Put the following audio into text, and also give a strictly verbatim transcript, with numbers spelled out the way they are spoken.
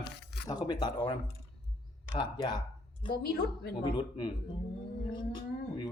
ถ้าเขาไม่ตัดออกนะ ภาพยาก บ่มีหลุดแม่นบ่ บ่มีรุดอืม อืม